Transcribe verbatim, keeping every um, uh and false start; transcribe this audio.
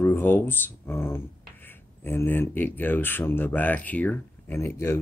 Through holes, um, and then it goes from the back here, and it goes.